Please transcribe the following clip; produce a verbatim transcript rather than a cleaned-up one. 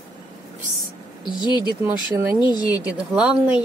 Едет машина, не едет. Главное,